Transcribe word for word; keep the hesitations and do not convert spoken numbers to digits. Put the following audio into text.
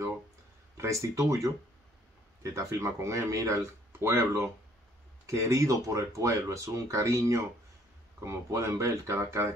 Restituyo, que está firma con él. Mira el pueblo, querido por el pueblo, es un cariño, como pueden ver, cada, cada.